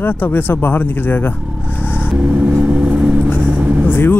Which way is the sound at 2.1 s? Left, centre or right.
Right.